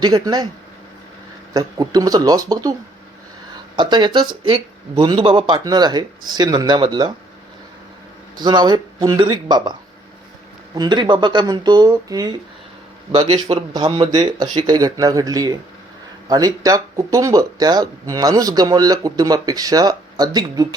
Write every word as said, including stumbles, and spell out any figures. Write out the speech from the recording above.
घटना आहे. त्या कुटुंबाचा लॉस बघ तू. आता याचाच एक भोंदू बाबा पार्टनर आहे सेम धंद्यामधला, त्याचं नाव आहे पुंडरीक बाबा. पुंडरीक बाबा काय म्हणतो की बागेश्वर धाममध्ये अशी काही घटना घडली आहे आणि त्या कुटुंब, त्या माणूस गमावलेल्या कुटुंबापेक्षा अधिक दुःखी.